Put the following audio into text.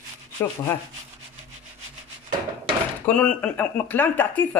شوفوا ها تكونوا المقله نتاع تيفال.